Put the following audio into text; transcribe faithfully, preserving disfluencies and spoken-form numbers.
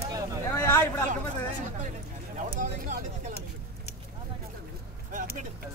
ఏమయ్యా ఇప్పుడు అలకపోతుంది.